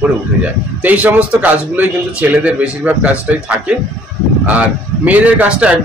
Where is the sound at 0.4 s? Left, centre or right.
Centre.